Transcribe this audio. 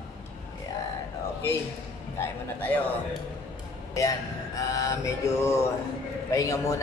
Ayan, okay. Kain muna tayo. Ayan, medyo pahinga muna.